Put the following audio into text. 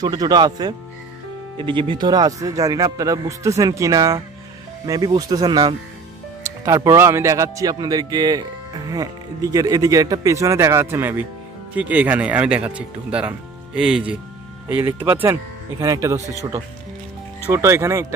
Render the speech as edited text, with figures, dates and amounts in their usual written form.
ছোট ছোট আছে, এদিকে ভিতরে আছে, জানি না আপনারা বুঝতেছেন কি না, মেবি বুঝতেছেন না, তারপরও আমি দেখাচ্ছি আপনাদেরকে। হ্যাঁ, এদিকে একটা পেছনে দেখা যাচ্ছে মেবি, ঠিক এখানে আমি দেখাচ্ছি, একটু দাঁড়ান। এই যে দেখতে পাচ্ছেন, এখানে একটা ধরছে ছোট ছোট, এখানে একটা।